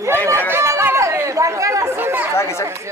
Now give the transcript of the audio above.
Ahí, mira. Saque, saque.